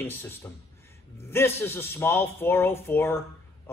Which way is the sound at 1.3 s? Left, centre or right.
Centre.